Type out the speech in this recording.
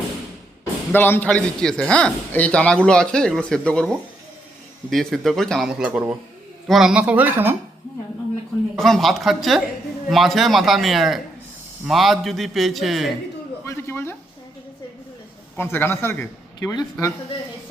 দাঁড়া, আমি ছাড়িয়ে দিচ্ছি এসে। হ্যাঁ, এই চানাগুলো আছে, এগুলো সেদ্ধ করব, দিয়ে সেদ্ধ করে চানা মশলা করব। তোমার রান্না সব হয়ে গেছে মা? এখন ভাত খাচ্ছে মাছের মাথা নিয়ে, মাছ যদি পেয়েছে। বলছে কি বলছে? কোন সে গানের স্যারকে কি বলছিস?